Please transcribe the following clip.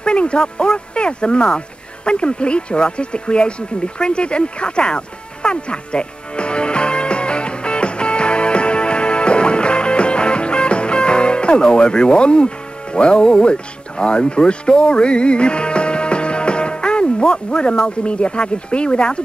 Spinning top or a fearsome mask. When complete, your artistic creation can be printed and cut out. Fantastic. Hello, everyone. Well, it's time for a story. And what would a multimedia package be without a